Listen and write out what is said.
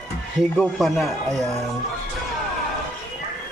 Higo pa na. Ayan.